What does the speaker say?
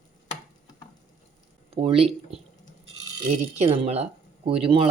പുളി, എരിക്ക് നമ്മൾ കുരുമുളക്.